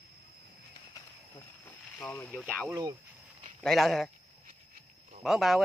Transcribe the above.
Con mà vô chảo luôn. Đây là hả? Bỏ bao.